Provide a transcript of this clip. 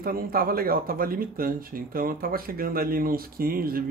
Não estava legal, estava limitante. Então eu estava chegando ali nos 15,